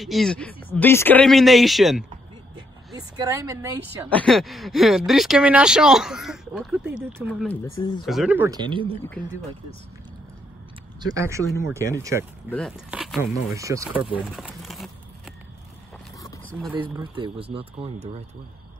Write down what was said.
Is discrimination. Discrimination. Discrimination. What could they do to my man? This is Is there any more candy in there? You can do like this. Is there actually any more candy? Check. But that. Oh no, it's just cardboard. Somebody's birthday was not going the right way.